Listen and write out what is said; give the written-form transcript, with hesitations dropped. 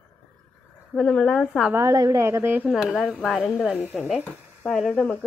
അപ്പോൾ നമ്മളെ സവാള ഇവിടെ ഏകദേശം നല്ല വരണ്ട് വന്നിട്ടുണ്ട്. അപ്പോൾ അതിലോട്ട് നമുക്ക്